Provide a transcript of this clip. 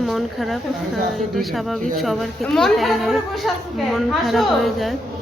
মন খারাপ, এটা স্বাভাবিক, সবার ক্ষেত্রে তাই হয়, মন খারাপ হয়ে যায়।